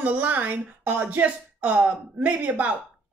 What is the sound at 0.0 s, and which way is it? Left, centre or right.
Speech, right.